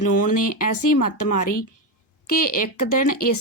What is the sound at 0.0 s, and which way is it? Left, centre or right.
A woman's voice, left.